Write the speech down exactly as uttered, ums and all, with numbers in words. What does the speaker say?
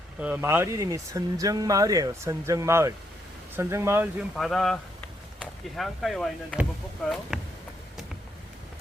어, 마을 이름이 선정마을이에요. 선정마을. 선정마을 지금 바다 이 해안가에 와 있는데 한번 볼까요?